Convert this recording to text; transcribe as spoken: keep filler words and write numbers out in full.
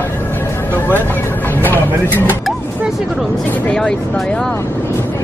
뷔페식으로 음식이 되어 있어요.